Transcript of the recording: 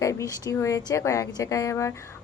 বৃষ্টি হয়েছে, কয়েক জায়গায় আবার।